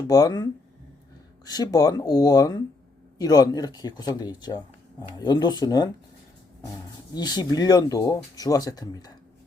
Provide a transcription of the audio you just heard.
10원, 5원, 1원 이렇게 구성되어 있죠. 연도수는 21년도 주화 세트입니다.